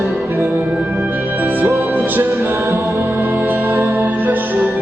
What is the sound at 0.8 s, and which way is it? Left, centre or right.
Music, right.